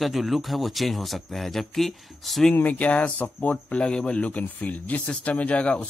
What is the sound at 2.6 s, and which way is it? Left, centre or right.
Speech, left.